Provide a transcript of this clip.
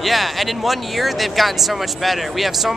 Yeah, and in 1 year, they've gotten so much better. We have so